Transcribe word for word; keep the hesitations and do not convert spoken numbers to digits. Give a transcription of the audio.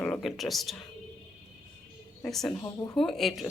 ক্যাটালগের ড্রেসটা দেখছেন, হুবহু এই ড্রেস।